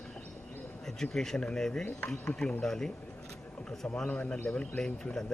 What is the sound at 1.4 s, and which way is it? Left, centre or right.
A man's voice, centre.